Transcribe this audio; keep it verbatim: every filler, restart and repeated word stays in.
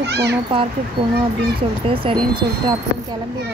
போகணும், பார்க்குக்கு போகணும் அப்படின்னு சொல்லிட்டு சரின்னு சொல்லிட்டு அப்புறம் கிளம்பி.